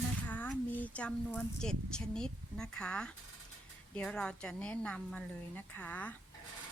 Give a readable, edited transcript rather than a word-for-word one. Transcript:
นะคะมีจำนวน 7 ชนิดนะคะ เดี๋ยวเราจะแนะนำมาเลยนะคะ